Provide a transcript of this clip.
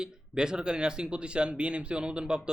বেসরকারি নার্সিং প্রতিষ্ঠান, বিএনএমসি অনুমোদনপ্রাপ্ত।